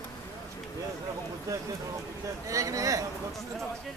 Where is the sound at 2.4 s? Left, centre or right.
Right.